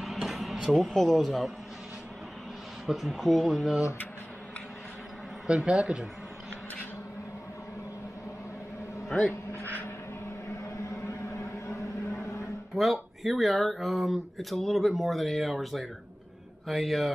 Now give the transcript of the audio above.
So we'll pull those out, let them cool, and then package them. All right. Well, here we are. It's a little bit more than 8 hours later. I